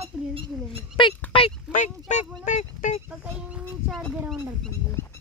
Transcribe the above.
Pick pick pick pick pick pick. ಬೊಕ ಇಂಚ ಅರ್ಧ ರೌಂಡ್.